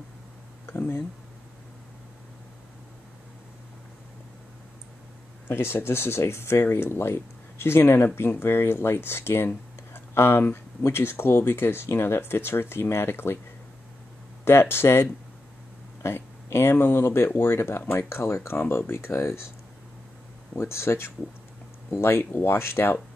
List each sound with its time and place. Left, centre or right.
0.7 s speech: left
5.5 s speech: left
14.4 s speech: left
16.0 s a sound: left
16.8 s speech: left
20.5 s speech: left